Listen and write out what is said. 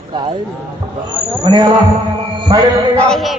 మణియాల side. 17.